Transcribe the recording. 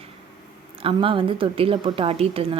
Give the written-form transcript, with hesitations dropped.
அம்மா வந்து தொட்டியில் போட்டு ஆட்டிகிட்டு இருந்தனால.